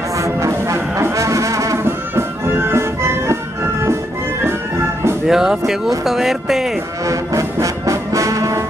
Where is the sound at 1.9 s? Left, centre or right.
Right.